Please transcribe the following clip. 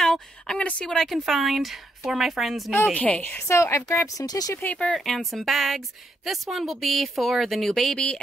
Now I'm going to see what I can find for my friend's new baby. Okay, so I've grabbed some tissue paper and some bags. This one will be for the new baby.